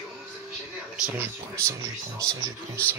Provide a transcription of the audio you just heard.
Ça je prends, ça je prends, ça je prends, ça.